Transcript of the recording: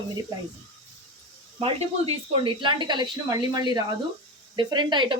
Price. Multiple తీసుకోండి. ఇట్లాంటి collection మళ్ళీ మళ్ళీ రాదు. Different item.